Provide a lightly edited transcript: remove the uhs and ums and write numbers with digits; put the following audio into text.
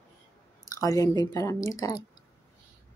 Olhem bem para a minha cara.